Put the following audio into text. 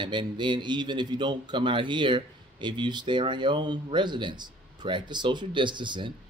And then even if you don't come out here, if you stay around your own residence, practice social distancing.